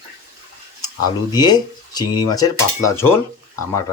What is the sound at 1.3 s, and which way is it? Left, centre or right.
Speech, centre.